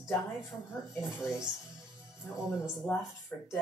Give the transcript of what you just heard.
Died from her injuries. That woman was left for dead.